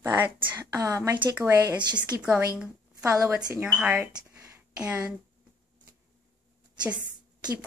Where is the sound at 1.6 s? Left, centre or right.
Right.